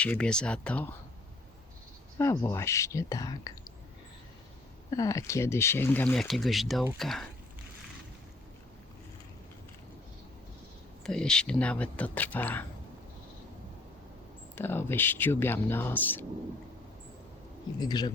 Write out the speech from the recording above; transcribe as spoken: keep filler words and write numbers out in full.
Siebie za to. A właśnie tak. A kiedy sięgam jakiegoś dołka, to jeśli nawet to trwa, to wyściubiam nos i wygrzebuję.